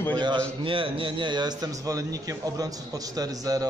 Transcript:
Bo ja, nie, ja jestem zwolennikiem obrońców po 4-0.